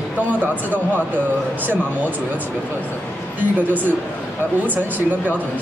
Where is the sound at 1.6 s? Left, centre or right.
Right.